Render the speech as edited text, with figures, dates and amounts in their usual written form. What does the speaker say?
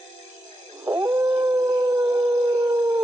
(no speech)